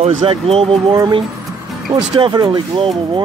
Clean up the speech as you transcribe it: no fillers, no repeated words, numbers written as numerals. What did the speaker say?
Is that global warming? Well, it's definitely global warming.